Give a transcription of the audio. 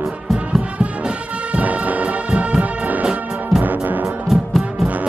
(no speech)